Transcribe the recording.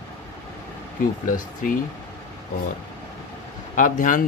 q plus 3। और आप ध्यान।